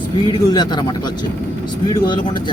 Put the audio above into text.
స్పీడ్గా వదిలేస్తారన్నమాట క్లచ్. స్పీడ్గా వదలకుండా.